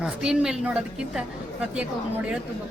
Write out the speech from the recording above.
Screen ಮೇಲೆ ನೋಡೋದಕ್ಕಿಂತ ಪ್ರತ್ಯೇಕವಾಗಿ ನೋಡಿರೋದು ತುಂಬ.